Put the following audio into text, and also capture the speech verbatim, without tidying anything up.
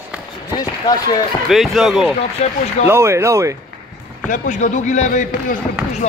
Gdzieś pcha się. Wyjdź z rogu. Przepuść go, przepuść go. Loły, loły. Przepuść go, długi lewy i już, już.